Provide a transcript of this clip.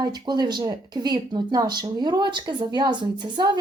Коли вже квітнуть наші огірочки, зав'язується зав'язь.